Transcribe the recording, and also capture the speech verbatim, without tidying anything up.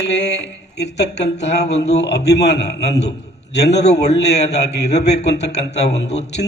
ಮೇಲೆ ಇರ್ತಕ್ಕಂತಹ ಒಂದು ಅಭಿಮಾನ ನಂದು, ಜನರು ಒಳ್ಳೆಯದಾಗಿ ಇರಬೇಕು ಅಂತಕ್ಕಂಥ ಒಂದು ಚಿಂತನೆ.